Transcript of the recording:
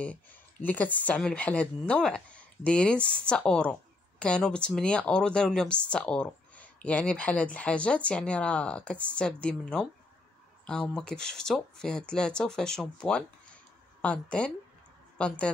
اللي كتستعمل بحال هاد النوع دايرين 6 اورو، كانوا ب8 اورو داروا لهم 6 اورو. يعني بحال هاد الحاجات يعني راه كتستافدي منهم. ها هما كيف شفتوا فيها ثلاثة وفيها شامبوان بانتين.